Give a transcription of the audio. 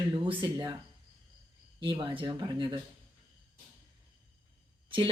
ലൂസില്ല ഈ വാചകം പറഞ്ഞത്. ചില.